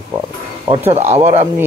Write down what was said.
পর, অর্থাৎ আবার আপনি।